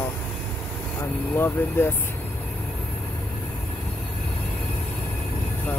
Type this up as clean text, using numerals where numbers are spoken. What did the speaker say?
I'm loving this. So.